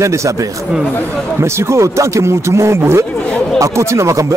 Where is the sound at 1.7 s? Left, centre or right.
Right.